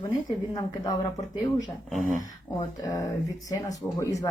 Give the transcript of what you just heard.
Дзвонити, він нам кидав рапорти вже от, від сина свого і.